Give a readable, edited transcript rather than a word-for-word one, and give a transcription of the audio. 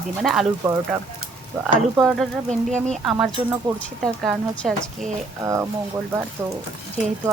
মানে আলুর পরোটা। তো আলু পরোটাটা মেনলি আমি আমার জন্য করছি, তার কারণ হচ্ছে আজকে মঙ্গলবার, তো যেহেতু।